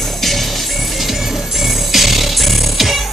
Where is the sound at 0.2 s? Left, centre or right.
Centre.